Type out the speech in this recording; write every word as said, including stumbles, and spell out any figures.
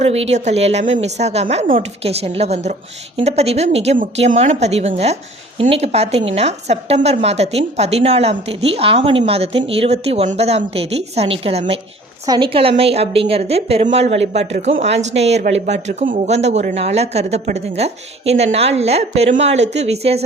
வீடியோக்கள் எல்லாமே மிஸ் ஆகாமல் நோட்டிஃபிகேஷனில் வந்துடும். இந்த பதிவு மிக முக்கியமான பதிவுங்க. இன்றைக்கி பார்த்தீங்கன்னா செப்டம்பர் மாதத்தின் பதினாலாம் தேதி, ஆவணி மாதத்தின் இருபத்தி ஒன்பதாம் தேதி சனிக்கிழமை. சனிக்கிழமை அப்படிங்கிறது பெருமாள் வழிபாட்டிற்கும் ஆஞ்சநேயர் வழிபாட்டிற்கும் உகந்த ஒரு நாளாக கருதப்படுதுங்க. இந்த நாளில் பெருமாளுக்கு விசேஷ.